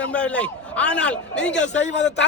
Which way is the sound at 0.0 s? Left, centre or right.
Centre.